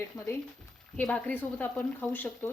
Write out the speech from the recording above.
प्लेटमध्ये हे भाकरीसोबत आपण खाऊ शकतो.